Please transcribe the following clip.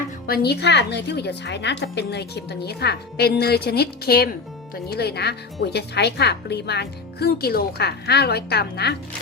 วันนี้ค่ะเนยที่อุ๋ยจะใช้นะจะเป็นเนยเค็มตัวนี้ค่ะ เป็นเนยชนิดเค็มตัวนี้เลยนะ อุ๋ยจะใช้ค่ะปริมาณครึ่งกิโลค่ะ 500 กรัมนะ